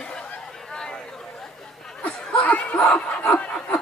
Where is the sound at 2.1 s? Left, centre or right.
Centre.